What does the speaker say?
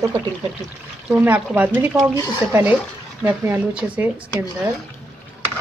तो कटिंग करती हूँ, तो मैं आपको बाद में दिखाऊंगी। उससे पहले मैं अपने आलू अच्छे से इसके अंदर।